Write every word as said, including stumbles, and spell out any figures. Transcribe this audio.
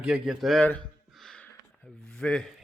G G T R w